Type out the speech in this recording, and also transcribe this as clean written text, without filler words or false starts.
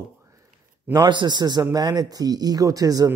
narcissism, vanity, egotism,